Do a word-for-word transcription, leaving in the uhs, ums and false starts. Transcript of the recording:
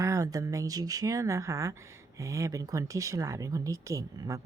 าว The Magician นะคะแหมเป็นคนที่ฉลาด เป็นคนที่เก่ง